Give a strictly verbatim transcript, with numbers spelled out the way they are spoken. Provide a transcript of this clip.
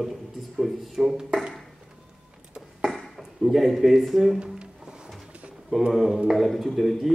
Votre disposition. Ndiaye P S E, comme on a l'habitude de le dire.